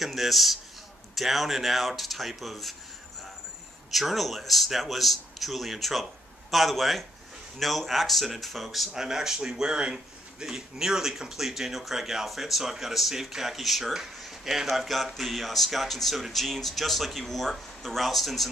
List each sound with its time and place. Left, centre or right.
0.0 s a sound: centre
1.1 s speech: centre
3.9 s speech: centre